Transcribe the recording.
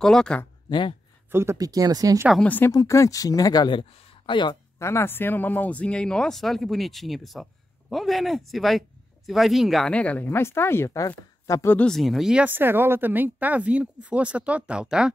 Colocar, né? Fruta pequena assim, a gente arruma sempre um cantinho, né, galera? Aí, ó, tá nascendo uma mãozinha aí. Nossa, olha que bonitinha, pessoal. Vamos ver, né? Se vai vingar, né, galera? Mas tá aí, ó, tá produzindo. E a acerola também tá vindo com força total, tá?